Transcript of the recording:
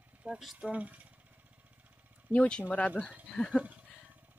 Так что не очень мы рады.